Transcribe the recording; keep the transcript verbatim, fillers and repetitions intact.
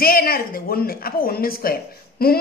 என்ன இருக்குது? ஒன்று. அப்போ ஒன்று ஸ்கொயர்.